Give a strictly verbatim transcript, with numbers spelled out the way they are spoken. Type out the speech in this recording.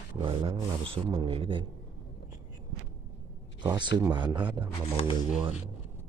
Ngồi lắng lòng xuống mà nghĩ đi. Có sứ mệnh hết đó mà mọi người quên.